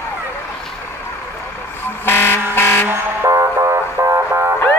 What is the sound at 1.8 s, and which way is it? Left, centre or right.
Air horn, left.